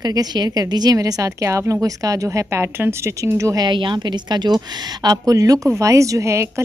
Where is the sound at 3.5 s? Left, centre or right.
Right.